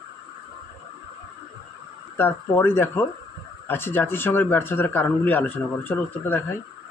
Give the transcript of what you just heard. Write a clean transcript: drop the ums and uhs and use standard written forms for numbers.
তারপরই দেখো আছে জাতিসংঘের ব্যর্থতার কারণগুলি আলোচনা করো। চলো উত্তরটা দেখাই।